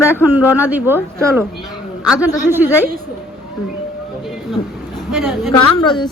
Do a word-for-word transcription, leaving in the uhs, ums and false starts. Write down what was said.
এখন রওনা দিব, চলো আজানটা শেষে যাই। আমরা।